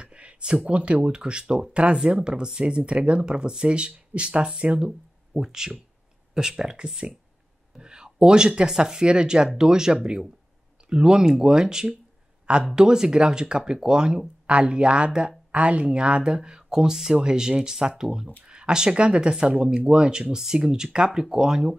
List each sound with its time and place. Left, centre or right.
0.0 s a sound: right
0.7 s speech: right
4.8 s speech: centre